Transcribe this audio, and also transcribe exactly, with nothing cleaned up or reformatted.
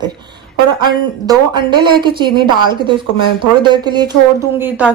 और अं, दो अंडे लेके चीनी डाल के तो इसको मैं थोड़ी देर के लिए छोड़ दूंगी। ताकि।